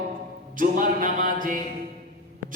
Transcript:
জুমার নামাজে।